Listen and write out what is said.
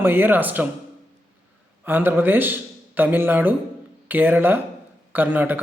అయ్యే రాష్ట్రం? ఆంధ్రప్రదేశ్, తమిళనాడు, కేరళ, కర్ణాటక.